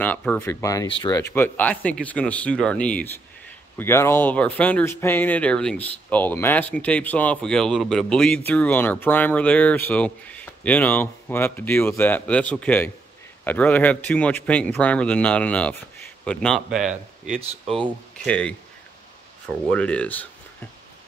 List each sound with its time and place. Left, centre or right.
0.0 s a man's voice: centre
16.9 s speech: right
18.2 s a man's voice: centre